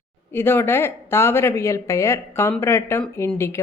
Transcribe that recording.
இதோட தாவரவியல் பெயர் காம்ப்ரட்டம் இண்டிகம்.